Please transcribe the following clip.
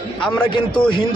আমরা কিন্তু হিন্দু।